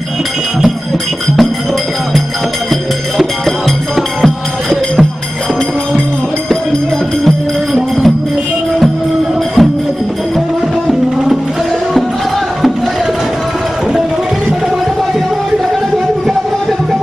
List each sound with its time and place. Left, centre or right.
3.2 s music: centre
9.6 s music: centre